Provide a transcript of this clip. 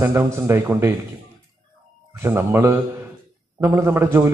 And downs ഉണ്ടായിക്കൊണ്ടേയിരിക്കും. പക്ഷെ നമ്മൾ നമ്മുടെ ജോലി.